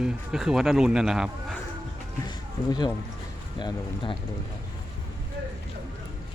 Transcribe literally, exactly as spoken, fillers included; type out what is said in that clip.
ก็คือวัดอรุณนั่นแหละครับ คุณผู้ชม เดี๋ยวเดี๋ยวผมถ่ายให้ดูครับ